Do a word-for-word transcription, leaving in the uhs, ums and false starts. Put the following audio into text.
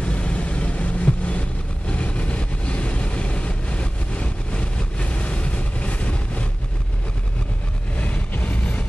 (no speech)